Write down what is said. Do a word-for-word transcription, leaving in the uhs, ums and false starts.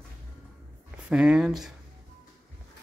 Fans.